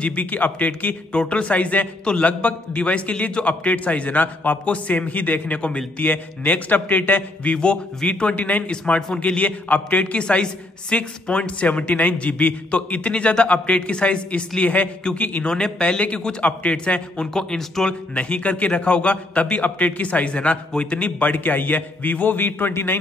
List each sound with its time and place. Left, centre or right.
0.0 s a man's voice: left
1.1 s a man's voice: left
4.6 s a man's voice: left
6.0 s a man's voice: left
7.5 s a man's voice: left
8.4 s a man's voice: left
11.6 s a man's voice: left
14.6 s a man's voice: left
15.4 s a man's voice: left
17.3 s a man's voice: centre
17.8 s a man's voice: left
22.7 s a man's voice: left